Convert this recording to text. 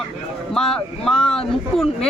మా ముక్కు.